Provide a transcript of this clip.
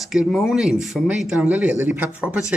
Good morning from me, Darren Lilley at Lilypad Property.